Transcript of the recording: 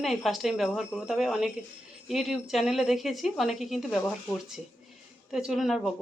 না, এই first time ব্যবহার করবো। তবে অনেক ইউটিউব চ্যানেলে দেখেছি অনেকে কিন্তু ব্যবহার করছে। তো চলুন আর।